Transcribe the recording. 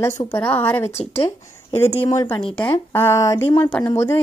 நல்லா சூப்பராக ஆற வச்சுக்கிட்டு இதை டிமோல்ட் பண்ணிட்டேன். டிமோல்ட் பண்ணும்போது